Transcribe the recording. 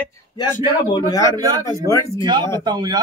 यार क्या बोलूं यार, मेरे पास वर्ड्स नहीं क्या बताऊं यार।